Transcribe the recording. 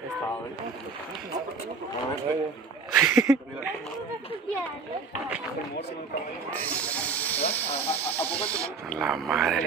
La madre.